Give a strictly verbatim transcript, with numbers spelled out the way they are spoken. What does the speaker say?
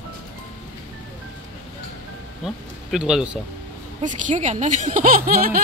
어? 그 누가 줬어? 벌써 기억이 안 나네.